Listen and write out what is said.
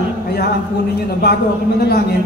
Hayaan po ninyo na bago ako manalangin,